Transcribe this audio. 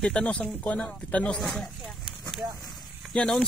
Titanos ang kuan na, titanos na siya. Yan.